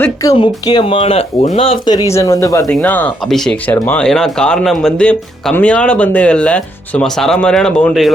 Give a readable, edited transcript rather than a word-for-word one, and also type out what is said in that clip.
அதுக்கு முக்கியமான one of the reason வந்து பார்த்தீங்கன்னா அபிஷேக் சர்மா. ஏன்னா காரணம் வந்து கம்மியான பந்துகளில் சும்மா சரமாரியான பவுண்டரிகள்.